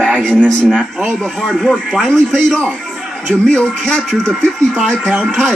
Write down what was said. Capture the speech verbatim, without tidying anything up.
Bags and this and that. All the hard work finally paid off. Jameel captured the fifty-five pound title.